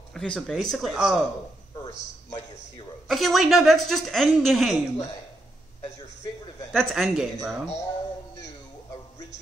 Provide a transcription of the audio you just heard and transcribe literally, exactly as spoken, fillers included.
Okay, so basically, oh. Earth's mightiest heroes. Okay, wait, no, that's just Endgame. Play as your favorite Avenger. That's Endgame, bro. All new original.